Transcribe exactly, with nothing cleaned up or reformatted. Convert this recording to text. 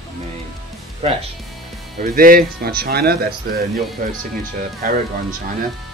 Main crash. Over there is my China. That's the Neil Peart signature Paragon China.